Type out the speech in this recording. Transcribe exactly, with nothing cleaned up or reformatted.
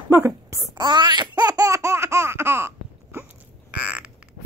Mocha. Psst.